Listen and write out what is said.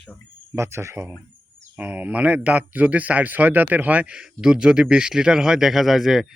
বাচ্চা সহ। ও, মানে দাঁত যদি 4-6 দাঁতের হয়, দুধ যদি 20 লিটার হয়, দেখা যায় যে।